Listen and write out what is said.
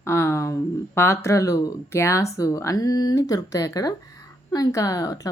పాత్రలు, గ్యాసు అన్నీ దొరుకుతాయి అక్కడ. ఇంకా అట్లా.